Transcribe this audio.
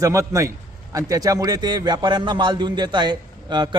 जमत नाही आणि त्याच्यामुळे ते व्यापाऱ्यांना माल देऊन देत आहे.